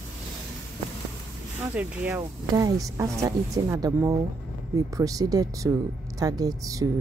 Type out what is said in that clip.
Guys, after eating at the mall, we proceeded to Target to